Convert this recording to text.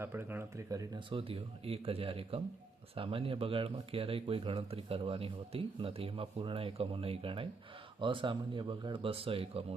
આપણે ગણતરી કરીને શોધ્યો 1000 એકમ. સામાન્ય બગાડમાં ક્યારેય કોઈ ગણતરી કરવાની હોતી નથી, એમાં પૂર્ણ એકમો નહીં ગણાય. અસામાન્ય બગાડ 200 એકમો.